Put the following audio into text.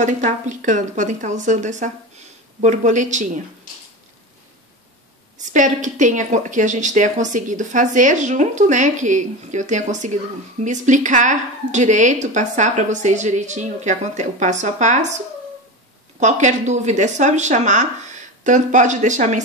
Podem estar aplicando, podem estar usando essa borboletinha. Espero que a gente tenha conseguido fazer junto, né? Que eu tenha conseguido me explicar direito, passar para vocês direitinho o que acontece, o passo a passo. Qualquer dúvida é só me chamar, tanto pode deixar mensagem.